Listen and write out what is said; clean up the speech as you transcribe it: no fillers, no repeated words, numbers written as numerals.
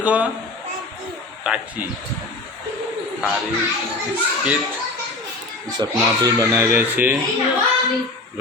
કાચી ખારી બિસ્કિટ સપના ભાઈ બનાવી રહ્યા છે.